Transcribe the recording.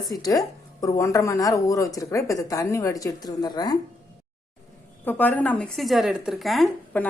அலசிட்டு ஒரு 1.5 மணி நேரம் ஊற வச்சிருக்கிறேன். இப்போ இதை தண்ணி வடித்து எடுத்துகிட்டு வந்துடுறேன். இப்போ பாருங்கள், நான் மிக்சி ஜார் எடுத்திருக்கேன். இப்போ நான்